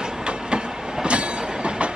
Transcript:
(no speech)